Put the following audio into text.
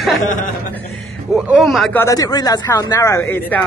Oh my God, I didn't realize how narrow it is down.